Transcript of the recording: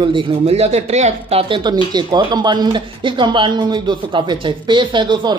देखने को मिल जाते हैं। ट्रे हटाते हैं तो नीचे एक और कंपार्टमेंट है। इस कंपार्टमेंट में दोस्तों काफी अच्छा स्पेस है दोस्तों। और